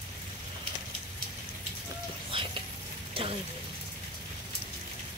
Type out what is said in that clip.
Black diamond.